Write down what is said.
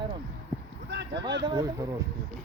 Давай, давай. Ой, хорош.